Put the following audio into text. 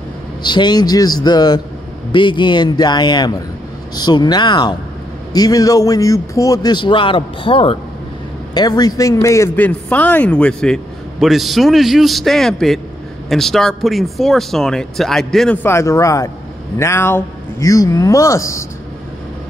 Changes the big end diameter. So now, even though when you pulled this rod apart, everything may have been fine with it, but as soon as you stamp it and start putting force on it to identify the rod, now you must